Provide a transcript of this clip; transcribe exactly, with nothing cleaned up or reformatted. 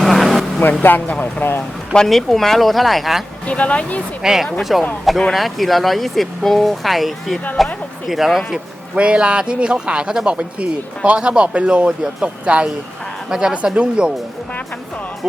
เหมือนกันกับหอยแครงวันนี้ปูม้าโลเท่าไหร่คะ ขีดละร้อยยี่สิบ แน่คุณผู้ชมดูนะขีดละร้อยยี่สิบปูไข่ขีด ละร้อยหกสิบ ขีดละร้อยสิบเวลาที่นี่เขาขายเขาจะบอกเป็นขีด เพราะถ้าบอกเป็นโลเดี๋ยวตกใจ มันจะไปสะดุ้งโหยง ปูมาพันสอง